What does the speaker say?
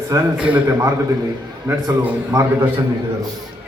ಸಹನಶೀಲತೆ ಮಾರ್ಗದಲ್ಲಿ ನಡೆಸಲು ಮಾರ್ಗದರ್ಶನ ನೀಡಿದರು.